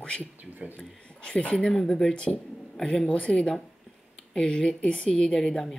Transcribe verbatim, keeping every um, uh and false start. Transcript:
Coucher. Tu me fatigues. Je vais finir mon bubble tea, je vais me brosser les dents et je vais essayer d'aller dormir.